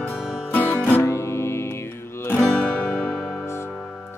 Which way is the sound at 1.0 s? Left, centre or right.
Left.